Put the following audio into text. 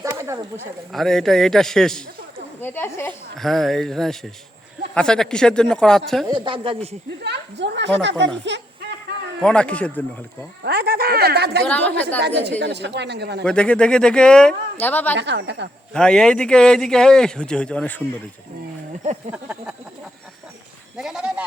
আরে এটা শেষ। এটা শেষ। হ্যাঁ, এটা শেষ। আচ্ছা, এটা কিসের জন্য করা হচ্ছে? কোনা কোনা কোনা কিসের জন্য খালি ক। কই দেখি দেখি দেখি। যা বাবা। হ্যাঁ, এইদিকে এইদিকে, এই হয়েছে হয়েছে, অনেক সুন্দর হয়েছে।